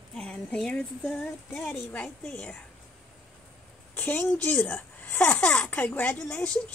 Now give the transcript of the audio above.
And here's the daddy right there. King Judah. Congratulations,